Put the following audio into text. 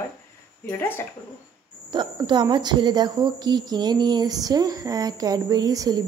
ভিডিওটা স্টার্ট করবো। তো আমার ছেলে দেখো কি কিনে নিয়ে এসছে, ক্যাডবেরি।